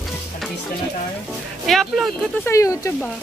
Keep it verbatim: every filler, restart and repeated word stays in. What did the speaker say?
Artista na tayo. I-upload ko to sa YouTube ah.